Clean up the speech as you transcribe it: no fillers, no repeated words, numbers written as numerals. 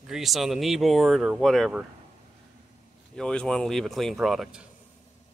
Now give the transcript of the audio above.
Grease on the kneeboard or whatever. You always want to leave a clean product.